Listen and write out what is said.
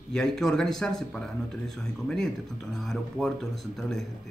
Y hay que organizarse para no tener esos inconvenientes, tanto en los aeropuertos, las centrales.